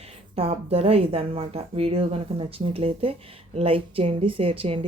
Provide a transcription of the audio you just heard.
Top ధర ఇదన్నమాట. Video కనుక నచ్చినట్లయితే లైక్ చేయండి, షేర్ చేయండి.